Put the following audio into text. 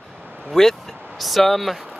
with some